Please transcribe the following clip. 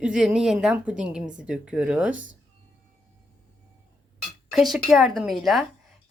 Üzerine yeniden pudingimizi döküyoruz. Kaşık yardımıyla.